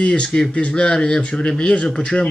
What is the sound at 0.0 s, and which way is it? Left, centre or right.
Speech, left.